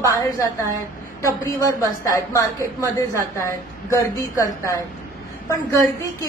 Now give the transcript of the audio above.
बाहेर जात आहेत, टपरीवर बसतायत, मार्केटमध्ये जातायत, गर्दी करतायत, पण गर्दी.